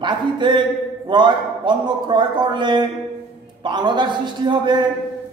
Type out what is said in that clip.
বাকিতে পণ্য ক্রয় করলে পাওনাদার সৃষ্টি হবে।